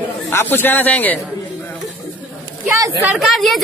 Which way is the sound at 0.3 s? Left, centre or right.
Left.